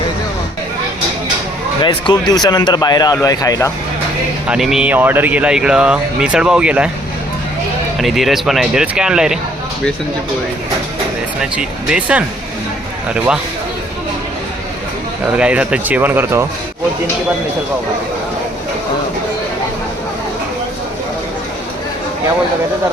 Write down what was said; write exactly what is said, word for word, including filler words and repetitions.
Guys, खूप दिवसानंतर बाहेर आलो आहे खायला आणि मी ऑर्डर केला इकडं मिसळपाव केला आहे आणि धीरज पण आहे. धीरज, काय आणलाय रे? बेसनची पोळी. बेसनाची बेसन, अरे वा. तर गाईज, आता जेवण करतो. बहुत दिन के बाद मिसल पाव. क्या बोलता, कैसे?